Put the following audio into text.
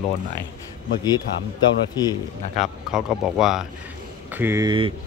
โลนไหน เมื่อกี้ถามเจ้าหน้าที่นะครับเขาก็บอกว่า คือ